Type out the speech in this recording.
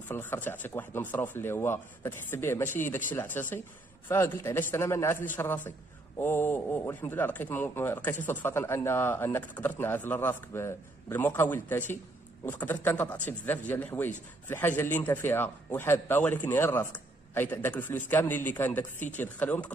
في الآخر تعطيك واحد المصروف اللي هو تحس به ماشي داكشي اللي عطيتي. فقلت علاش أنا ما نعزلش راسي، والحمد لله لقيت صدفة انك تقدر تنعزل راسك بالمقاول الذاتي، وتقدر حتى انت تعطي بزاف ديال الحوايج في الحاجة اللي انت فيها وحابة، ولكن غير راسك. اي داك الفلوس كاملين اللي كان داك السيت يدخلهم.